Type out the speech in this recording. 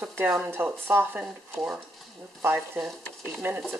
Cook down until it's softened for 5 to 8 minutes.